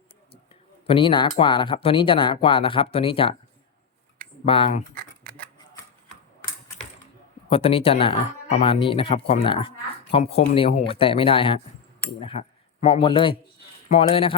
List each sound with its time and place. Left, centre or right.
0.9 s speech: centre
4.4 s speech: left
7.5 s speech: left